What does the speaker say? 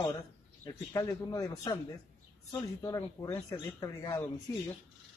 Horas, el fiscal de turno de los Andes solicitó la concurrencia de esta brigada de homicidios.